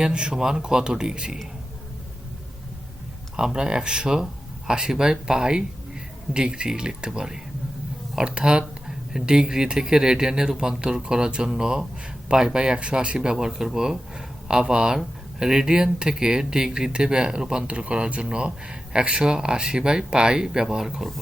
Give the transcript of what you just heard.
সমান কত ডিগ্রি? আমরা 180 by pi degree লিখতে পারি। অর্থাৎ ডিগ্রি থেকে রেডিয়ানে রূপান্তর করার জন্য পাই বাই 180 ব্যবহার করব, আবার রেডিয়ান থেকে ডিগ্রিতে রূপান্তর করার জন্য 180 বাই পাই ব্যবহার করব।